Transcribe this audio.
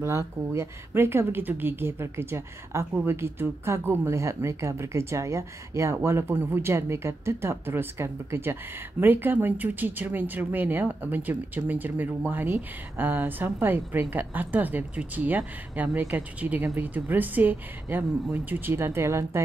Berlaku ya. Mereka begitu gigih bekerja. Aku begitu kagum melihat mereka bekerja ya. Ya, walaupun hujan mereka tetap teruskan bekerja. Mereka mencuci cermin-cermin ya, cermin-cermin rumah ni sampai peringkat atas dia cuci ya. Ya, mereka cuci dengan begitu bersih ya, mencuci lantai-lantai.